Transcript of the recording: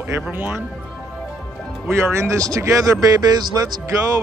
Everyone, we are in this together, babies. Let's go.